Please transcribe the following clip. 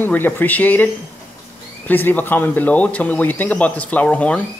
Really appreciate it. Please leave a comment below. Tell me what you think about this flowerhorn.